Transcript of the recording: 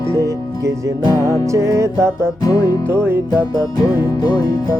কে যে নাচে তাতা থই থই তাতা থই থই।